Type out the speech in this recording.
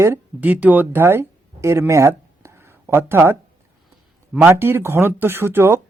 দ্বিতীয় অধ্যায় এর ম্যাথ, অর্থাৎ মাটির ঘনত্ব সূচক।